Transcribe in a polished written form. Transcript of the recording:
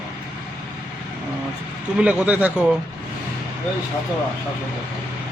আচ্ছা, তুমি কোথায় থাকো? এই সাতরা শাসন।